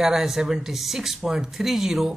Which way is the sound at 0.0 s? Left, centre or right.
Centre.